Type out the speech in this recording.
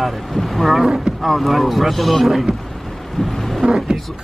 Got it. Where are we? Oh, no. Right the little thing.